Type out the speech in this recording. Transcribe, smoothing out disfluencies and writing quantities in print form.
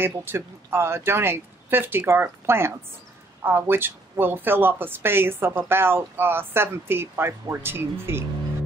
Able to donate 50 plants, which will fill up a space of about 7 feet by 14 feet.